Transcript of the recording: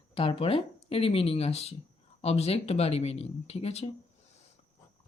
তারপরে রিমেনিং আসছে, অবজেক্ট বা রিমেনিং, ঠিক আছে?